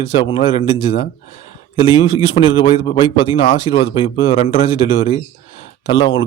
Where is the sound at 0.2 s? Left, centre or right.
Centre.